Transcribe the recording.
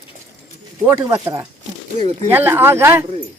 ಓಟ್ಗೆ ಬರ್ತಾರ ಎಲ್ಲ ಆಗ.